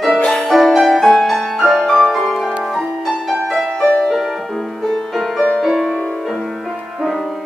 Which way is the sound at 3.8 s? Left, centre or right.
Centre.